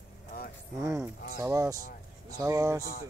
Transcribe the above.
সাবাস সাবাস।